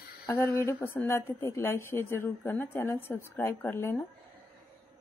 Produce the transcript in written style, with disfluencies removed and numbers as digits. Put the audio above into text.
अगर वीडियो पसंद आती है तो एक लाइक शेयर जरूर करना, चैनल सब्सक्राइब कर लेना।